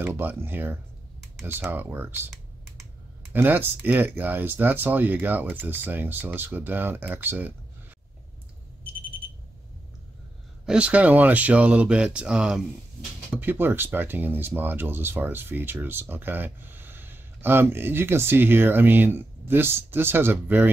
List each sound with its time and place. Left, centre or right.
0.1 s speech: right
3.3 s speech: right
10.6 s speech: centre
13.4 s speech: right